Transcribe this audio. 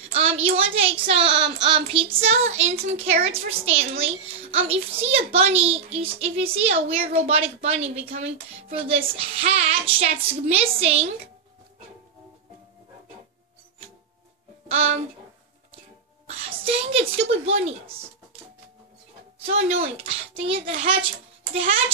You want to take some pizza and some carrots for Stanley. If you see a bunny, if you see a weird robotic bunny becoming through this hatch that's missing, dang it, stupid bunnies. So annoying. Dang it, the hatch.